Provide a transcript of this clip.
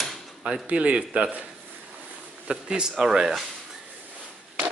I believe that this area.